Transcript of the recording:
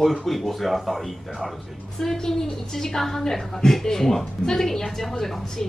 こういう福利厚生あった方がいいみたいなのあるんですか、今。通勤に1時間半ぐらいかかってて、そうなの？そういう時に家賃補助が欲しい。